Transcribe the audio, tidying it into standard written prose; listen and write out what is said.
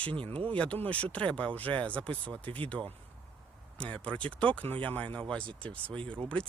Чи ні? Ну, я думаю, що треба вже записувати відео про TikTok. Ну, я маю на увазі в своїй рубриці.